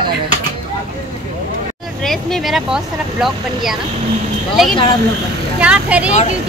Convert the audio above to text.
Dress में मेरा बहुत सारा ब्लॉग बन गया ना, लेकिन क्या करें क्योंकि।